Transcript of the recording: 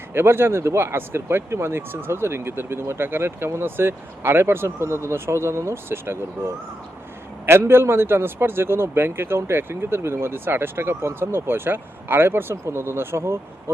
এবার জানিয়ে দেবো আজকের কয়েকটি মানি এক্সচেঞ্জ হাউসের রিঙ্গিতের বিনিময় টাকা রেট কেমন আছে, 2.5% প্রণোদনা সহ জানানোর চেষ্টা করব। NBL money transfer যে কোনো ব্যাংক অ্যাকাউন্টে 1 রিঙ্গিতের বিনিময় দিচ্ছে 28 টাকা 55 পয়সা, 2.5% প্রণোদনা সহ।